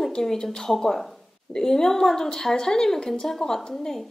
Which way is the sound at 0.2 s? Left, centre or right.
Centre.